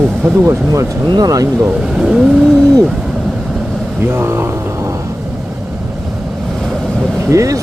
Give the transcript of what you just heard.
파도가 정말 장난 아닙니다. 오, 이야, 계속.